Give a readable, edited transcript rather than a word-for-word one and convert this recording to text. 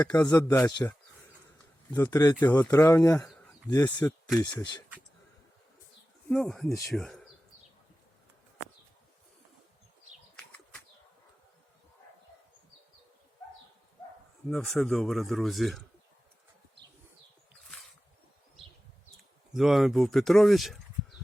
Така задача. До 3 травня 10 тисяч. Ну, нічого. На все добре, друзі. З вами був Петрович.